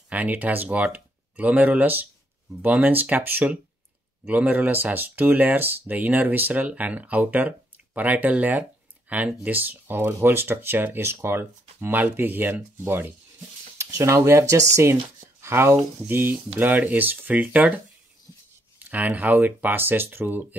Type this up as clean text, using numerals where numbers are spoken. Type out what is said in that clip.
And it has got glomerulus, Bowman's capsule. Glomerulus has two layers, the inner visceral and outer parietal layer, and this whole structure is called Malpighian body. So now we have just seen how the blood is filtered and how it passes through.